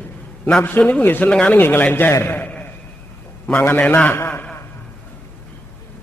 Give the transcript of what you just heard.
Nafsu niku nggih senengane nggih nglencer. Mangan enak.